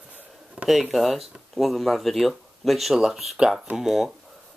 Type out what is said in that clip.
Hey guys, welcome to my video. Make sure to like, subscribe for more.